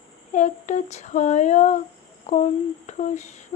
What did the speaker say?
একটা ছায়া কণ্ঠস্বর।